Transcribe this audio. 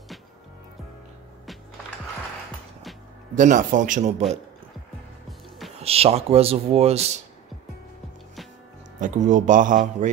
They're not functional, but shock reservoirs, like a real Baja